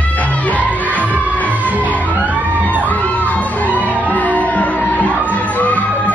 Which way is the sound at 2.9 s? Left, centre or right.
Left.